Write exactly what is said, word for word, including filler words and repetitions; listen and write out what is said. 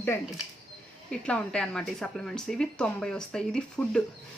అండి. ఇట్లా ఉంటాయి అన్నమాట ఈ సప్లిమెంట్స్. ఇవి తొంభై వస్తాయి. ఇది ఫుడ్.